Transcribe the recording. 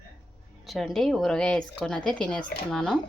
చూడండి, ఊరగాయ వేసుకొని అయితే తినేస్తున్నాను.